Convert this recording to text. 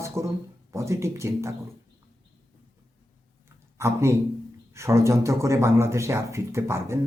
করুন, পজিটিভ চিন্তা করুন। আপনি ষড়যন্ত্র করে বাংলাদেশে আর ফিরতে পারবেন।